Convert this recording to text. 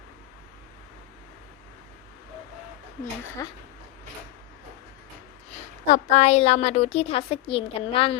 นี่นะคะ ต่อไปเรามาดูที่ touch screen กันบ้าง